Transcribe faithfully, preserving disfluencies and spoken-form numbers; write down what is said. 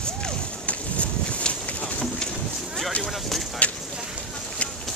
You already went up three times? Yeah.